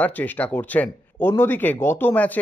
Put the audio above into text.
চেষ্টা করছেন। অন্যদিকে গত ম্যাচে